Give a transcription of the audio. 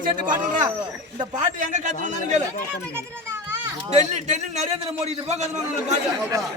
Set பாட்டுடா. இந்த பாட்டு எங்க கத்துனான்னு கேளு. டெல்லி டெல்லி நரேந்திர மோடி கிட்ட போய் கத்துனாங்க இந்த பாட்டு.